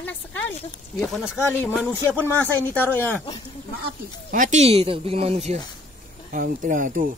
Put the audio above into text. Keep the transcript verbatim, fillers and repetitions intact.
Panas sekali tuh. Iya, panas sekali. Manusia pun masa ini taruh ya. Mati. Mati itu bikin manusia. Nah, tuh.